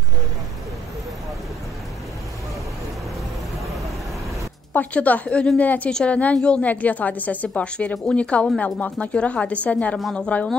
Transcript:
Bakıda ölümlə nəticələnən yol nəqliyyat hadisəsi baş verib. Unikalın məlumatına görə hadisə Nərimanov rayonu.